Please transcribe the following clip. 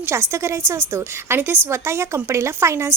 जास्त करायचं असतं आणि ते स्वतः या कंपनीला फायनान्स.